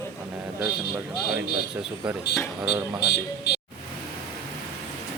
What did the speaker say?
અને દર્શન બર્શન કરીને પછી જશું ઘરે. હર હર મહાદેવ.